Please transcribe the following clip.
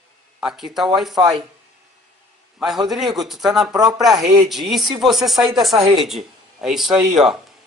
Aqui tá o Wi-Fi. Mas Rodrigo, tu tá na própria rede. E se você sair dessa rede? É isso aí, ó.